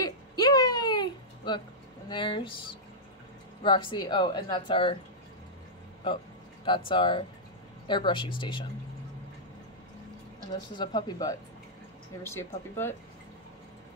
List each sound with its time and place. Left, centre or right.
0.0 s a sound: centre
2.0 s a woman's voice: centre
6.9 s a woman's voice: left
10.8 s speech: centre